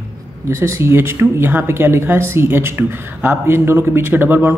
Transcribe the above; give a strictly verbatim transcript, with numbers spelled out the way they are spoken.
जैसे C H two, यहाँ पे क्या लिखा है C H two. आप इन दोनों के बीच के डबल बॉन्ड।